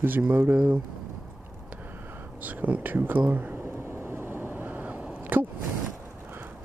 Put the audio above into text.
Bisimoto. Skunk 2 car. Cool.